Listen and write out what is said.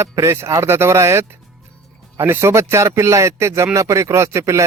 Fresh 8 दातावर आहेत आणि सोबत चार पिल्ला आहेत, ते जमनापरी क्रॉसचे पिल्ला.